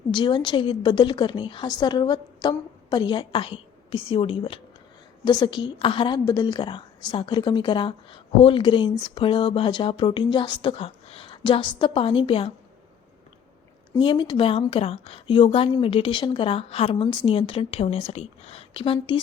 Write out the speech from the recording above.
जीवनशैलीत बदल करणे हा सर्वोत्तम पर्याय आहे PCODवर. जसं की आहारात बदल करा, साखर कमी करा, होल ग्रेन्स, फळं, भाज्या, प्रोटीन जास्त खा, जास्त पाणी प्या, नियमित व्यायाम करा, योगा आणि मेडिटेशन करा. हार्मोन्स नियंत्रण ठेवण्यासाठी किमान 30.